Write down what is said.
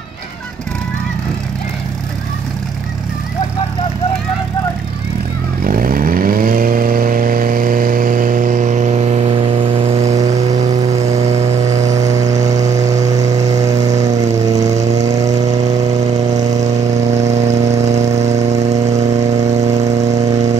(no speech)